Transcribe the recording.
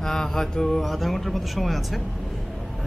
হয়তো আধা ঘন্টার মতো সময় আছে।